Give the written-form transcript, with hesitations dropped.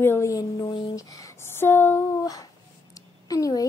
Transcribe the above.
Really annoying. So, anyway.